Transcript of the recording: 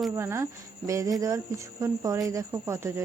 করবা না। বেঁধে দেওয়ার কিছুক্ষণ পরেই দেখো কত জোরে।